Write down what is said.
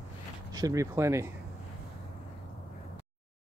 Should be plenty.